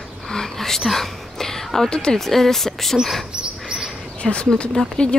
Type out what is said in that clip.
Так что... А вот тут ресепшн. Сейчас мы туда придем.